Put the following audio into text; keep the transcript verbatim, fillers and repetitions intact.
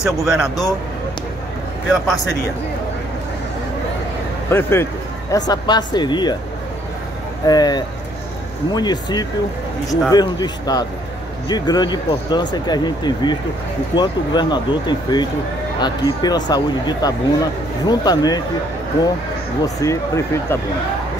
Ao governador pela parceria. Prefeito, essa parceria é município, Estado. Governo do Estado, de grande importância, que a gente tem visto o quanto o governador tem feito aqui pela saúde de Itabuna, juntamente com você, prefeito de Itabuna.